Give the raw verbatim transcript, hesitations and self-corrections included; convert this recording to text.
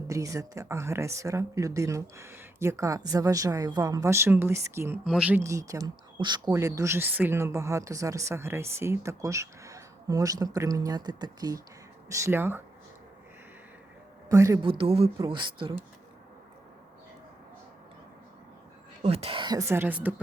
Відрізати агресора, людину, яка заважає вам, вашим близьким, може, дітям. У школі дуже сильно багато зараз агресії, також можна приміняти такий шлях перебудови простору. От зараз до.